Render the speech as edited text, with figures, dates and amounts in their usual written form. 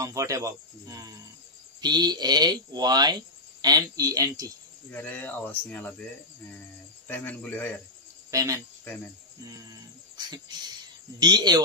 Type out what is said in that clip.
Comfortable. Ji. PAYMENT. Ibáre awaz niyala de, payment buli hoó ar. Payment. Payment. DAY.